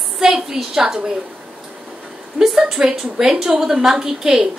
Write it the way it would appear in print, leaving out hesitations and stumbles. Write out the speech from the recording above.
Safely shut away. Mr. Twit went over the monkey cage.